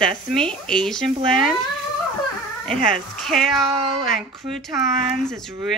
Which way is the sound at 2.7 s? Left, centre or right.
Left.